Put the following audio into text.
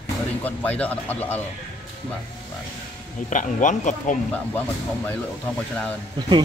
រៀងគាត់វាយទៅអត់ល្អិលបាទបាទ ហើយប្រាក់រង្វាន់ក៏ធំ ប្រាក់រង្វាន់ក៏ធំហើយលុយឧបត្ថម្ភក៏ច្រើន។